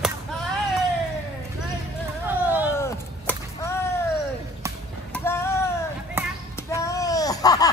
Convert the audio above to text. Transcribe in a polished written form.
Đây.